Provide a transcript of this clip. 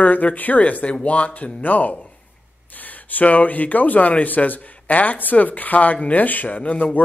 They're curious. They want to know. So he goes on and he says, acts of cognition, and the